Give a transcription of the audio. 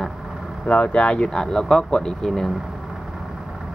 เราจะหยุดอัดเราก็กดอีกทีหนึ่ง